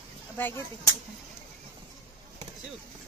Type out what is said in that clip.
Bag येते.